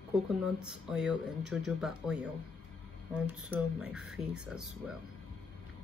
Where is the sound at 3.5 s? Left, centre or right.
Centre.